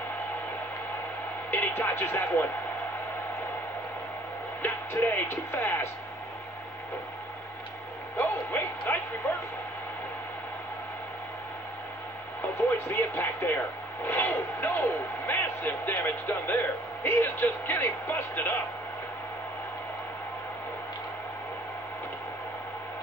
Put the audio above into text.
And he dodges that one. Not today, too fast. Oh, wait, nice reversal. Avoids the impact there. Oh, no, massive damage done there. He is just getting busted up.